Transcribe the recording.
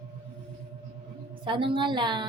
Sana nga lang.